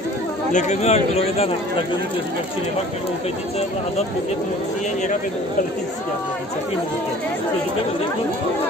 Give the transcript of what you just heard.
Lăcrămioara Loredana, dacă nu te superi, cineva, cred că o fetiță a dat buchetul ție, era pentru Valencia, fetița, primul buchet. Deci jucăm de.